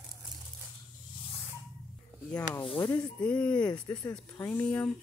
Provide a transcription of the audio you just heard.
Y'all, what is this? This is premium.